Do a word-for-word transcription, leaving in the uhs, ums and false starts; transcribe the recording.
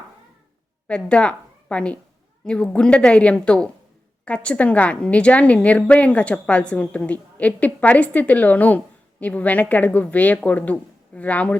పెద్ద పని. నువ్వు గుండె ధైర్యంతో ఖచ్చితంగా నిజాన్ని నిర్భయంగా చెప్పాల్సి ఉంటుంది. ఎట్టి పరిస్థితుల్లోనూ నీవు వెనకడుగు వేయకూడదు. రాముడు.